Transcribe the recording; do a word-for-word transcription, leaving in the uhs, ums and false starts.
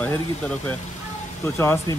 बाहर की तरफ है तो चांस नहीं।